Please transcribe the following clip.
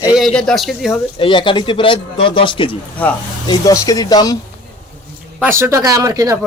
এইটা 10 কেজি হবে। এই একাডিতে প্রায় 10 কেজি। হ্যাঁ। এই 10 কেজির দাম 500 টাকা আমার কেনা।